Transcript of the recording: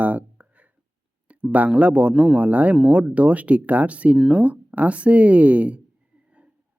বাংলা বর্ণমালায় মোট 10টি কার চিহ্ন আছে।